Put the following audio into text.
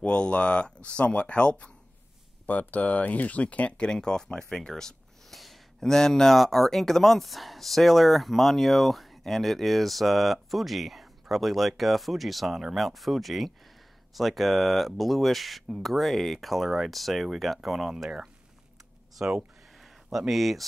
Will somewhat help, but I usually can't get ink off my fingers. And then our ink of the month, Sailor Manyo, and it is Fuji, probably like Fujisan or Mount Fuji. It's like a bluish gray color, I'd say, we got going on there. So let me